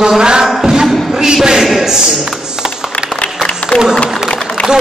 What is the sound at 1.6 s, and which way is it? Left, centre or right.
Speech, centre.